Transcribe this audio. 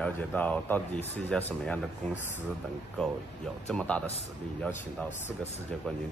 了解到到底是一家什么样的公司能够有这么大的实力，邀请到4个世界冠军。